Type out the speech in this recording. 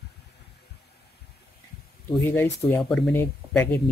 तो hey guys, तो यहाँ पर मैंने एक पैकेट।